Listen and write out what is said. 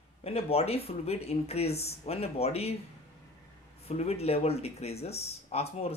When a body fluid increase, when a body fluid level decreases,